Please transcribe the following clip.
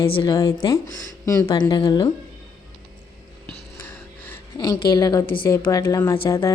విలేజ్లో అయితే పండగలు. ఇంక ఇలా కొద్దిసేపు అట్లా మా చేత.